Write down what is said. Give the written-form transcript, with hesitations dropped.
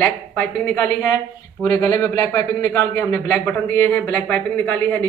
Black piping निकाली है, पूरे गले में ब्लैक पाइपिंग निकाल के हमने ब्लैक बटन दिए हैं, ब्लैक पाइपिंग निकाली है।